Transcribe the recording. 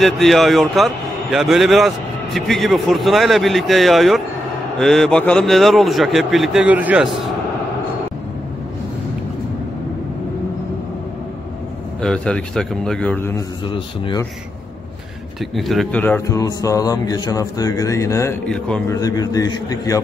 Şiddetli yağıyor kar. Ya böyle biraz tipi gibi fırtınayla birlikte yağıyor. Bakalım neler olacak, hep birlikte göreceğiz. Evet, her iki takım da gördüğünüz üzere ısınıyor. Teknik direktör Ertuğrul Sağlam geçen haftaya göre yine ilk 11'de bir değişiklik yaptı.